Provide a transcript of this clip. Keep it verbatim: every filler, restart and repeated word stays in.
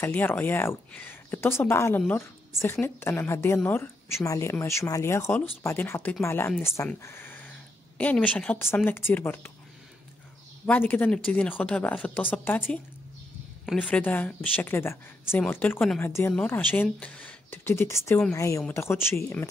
خليها رقيقه قوي. الطاسه بقى على النار سخنت، أنا مهديه النار مش معليه مش معلياها خالص، وبعدين حطيت معلقه من السمنة، يعني مش هنحط سمنه كتير برضو. وبعد كده نبتدي ناخدها بقى في الطاسه بتاعتي ونفردها بالشكل ده. زي ما قلت لكم أنا مهديه النار عشان تبتدي تستوي معايا وما تاخدش ما.